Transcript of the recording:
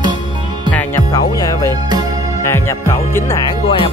Hàng nhập khẩu nha quý vị, hàng nhập khẩu chính hãng của.